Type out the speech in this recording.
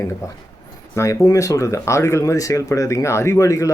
நான் எப்பவுமே சொல்கிறது, ஆடுகள் மாதிரி செயல்படாதீங்க, அறிவாளிகள்.